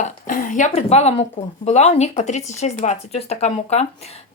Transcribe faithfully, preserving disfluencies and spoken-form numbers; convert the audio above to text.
Я придбала муку. Була у них по тридцять шість двадцять. Ось така мука.